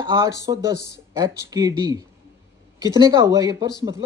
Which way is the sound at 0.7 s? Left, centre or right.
Left.